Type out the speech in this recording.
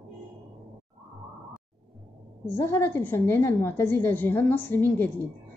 ظهرت الفنانة المعتزلة جيهان نصر من جديد.